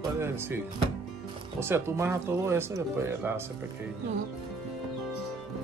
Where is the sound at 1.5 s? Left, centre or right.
Centre.